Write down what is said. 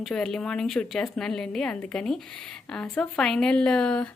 కొంచెం early morning shoot చేస్తున్నానులేండి, అందుకని. So final.